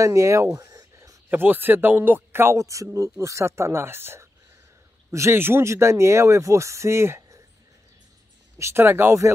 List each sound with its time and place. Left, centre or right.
0.0 s speech: right
1.3 s speech: right
8.5 s speech: right